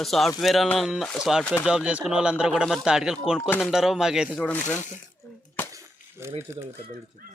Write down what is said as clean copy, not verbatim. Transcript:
Software job చేసుకున్న వాళ్ళందరూ కూడా మరి తాటికాయలు కొనుక్కొని తింటారు. మాకైతే చూడండి ఫ్రెండ్స్.